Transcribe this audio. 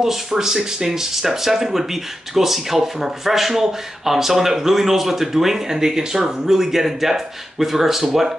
Those first six things, step 7 would be to go seek help from a professional, someone that really knows what they're doing, and they can sort of really get in depth with regards to what